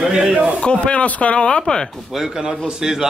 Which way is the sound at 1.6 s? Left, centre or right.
Centre.